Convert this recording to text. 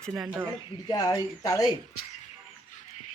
പിടിക്കാ തടയും.